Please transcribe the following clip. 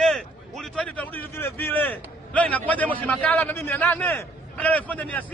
Ulituahidi tutarudi vile vile. Leo inakuwaje moshi makala na 800 badala 1600?